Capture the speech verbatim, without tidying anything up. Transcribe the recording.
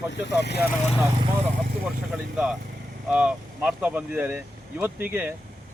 ಸ್ವಚ್ಛತಾ ಅಭಿಯಾನವನ್ನು ಸುಮಾರು ಹತ್ತು ವರ್ಷಗಳಿಂದ ಆ, ಮಾಡ್ತಾ ಬಂದಿದ್ದಾರೆ. ಇವತ್ತಿಗೆ.